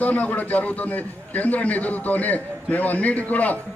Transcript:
కూడా జరుగుతుంది. కేంద్ర నిధులతోనే మేము అన్నిటికీ కూడా.